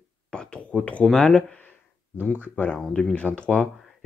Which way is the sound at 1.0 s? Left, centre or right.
Centre.